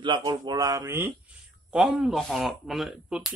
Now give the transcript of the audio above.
বিলাকৰ পৰা আমি কম দহনত, মানে প্ৰতি।